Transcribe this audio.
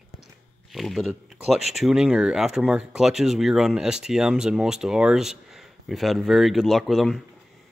A little bit of clutch tuning or aftermarket clutches. We run STMs in most of ours. We've had very good luck with them.